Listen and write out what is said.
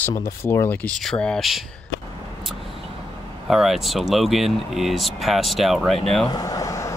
Him on the floor like he's trash. All right, so Logan is passed out right now.